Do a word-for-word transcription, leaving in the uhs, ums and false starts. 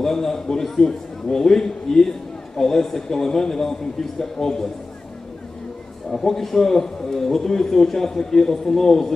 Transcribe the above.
Олена Борисюк, Волинь, і Олеся Келемен, Івано-Франківська область. А поки що готуються учасники основного.